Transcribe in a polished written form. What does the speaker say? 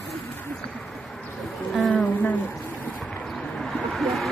อ้าว นั่น